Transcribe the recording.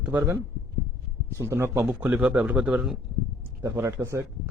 পারবেন। সুলতান হক মাহবুব খলিফা ব্যবহার করতে পারেন। তারপর একটা আছে।